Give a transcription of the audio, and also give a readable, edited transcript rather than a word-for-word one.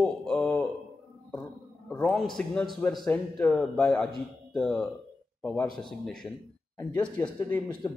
Wrong signals were sent by Ajit Pawar's resignation. And just yesterday, Mr.